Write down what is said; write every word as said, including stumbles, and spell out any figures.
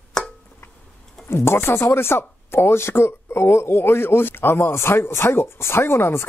ごちそうさまでした。美味しく、お、お、おい、おい、あ、まあ、最後、最後、最後なんですけど。